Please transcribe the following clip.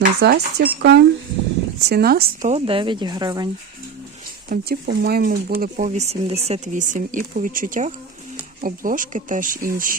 Застібка. Ціна 109 гривень. Там ті, по-моєму, були по 88. І по відчуттях обложки теж інші.